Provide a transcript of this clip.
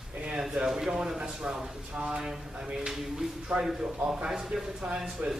And we don't want to mess around with the time. I mean, we can try to do all kinds of different times, but